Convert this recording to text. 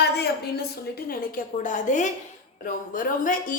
அப்படின்னு சொல்லிட்டு நினைக்க கூடாது. ரொம்ப ரொம்ப.